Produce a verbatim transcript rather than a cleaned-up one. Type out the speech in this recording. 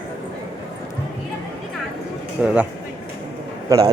రా ఇక్కడ.